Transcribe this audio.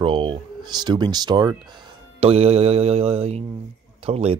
Roll. Stubing start. Totally.